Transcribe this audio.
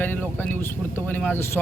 लोकांनी उत्स्फूर्तपणे माझं.